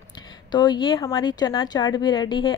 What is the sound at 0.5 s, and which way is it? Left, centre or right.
Speech, centre.